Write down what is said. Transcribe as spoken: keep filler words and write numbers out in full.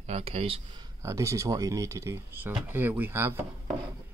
uh, case, uh, this is what you need to do. So here we have.